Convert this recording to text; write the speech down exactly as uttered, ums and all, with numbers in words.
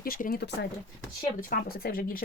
Такі шкіряні топсайдери. Ще будуть кампуси, це вже більше.